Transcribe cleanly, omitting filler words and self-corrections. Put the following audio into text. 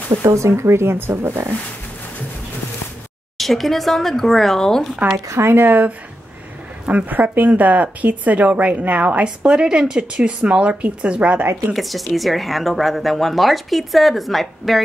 With those ingredients over there. Chicken is on the grill. I'm prepping the pizza dough right now. I split it into two smaller pizzas rather. I think it's just easier to handle rather than one large pizza. This is my very